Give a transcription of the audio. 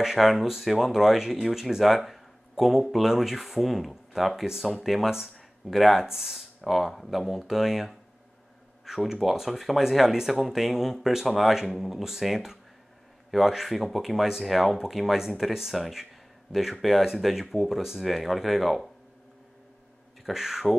Baixar no seu Android e utilizar como plano de fundo, tá? Porque são temas grátis, ó, da montanha, show de bola. Só que fica mais realista quando tem um personagem no centro. Eu acho que fica um pouquinho mais real, um pouquinho mais interessante. Deixa eu pegar esse Deadpool para vocês verem, olha que legal. Fica show.